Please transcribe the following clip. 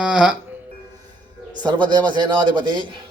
సర్వదేవసేనాధిపతి.